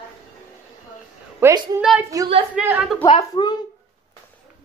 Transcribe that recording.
Where's the knife? You left it on the bathroom?